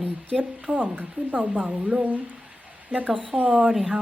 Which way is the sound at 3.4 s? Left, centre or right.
Right.